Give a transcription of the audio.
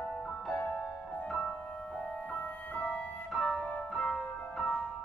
(no speech)